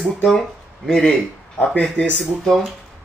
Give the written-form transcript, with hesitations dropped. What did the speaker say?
Botão, mirei. Apertei esse botão.